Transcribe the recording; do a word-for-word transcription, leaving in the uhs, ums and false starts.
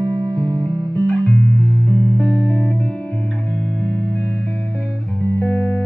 (no speech)